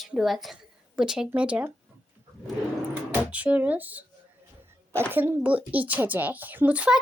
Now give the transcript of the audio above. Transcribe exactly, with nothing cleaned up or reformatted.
Şimdi bak, bu çekmece. Açıyoruz. Bakın, bu içecek. Mutfak.